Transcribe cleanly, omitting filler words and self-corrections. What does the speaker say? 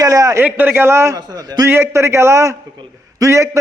केल्या? एक तरी केला? तू एक तरी केला? तू एक.